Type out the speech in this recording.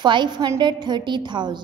530,000.